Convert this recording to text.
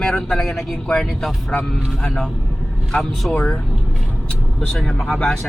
Meron talaga nag-inquire nito from CamSur. Gusto niya makabasa.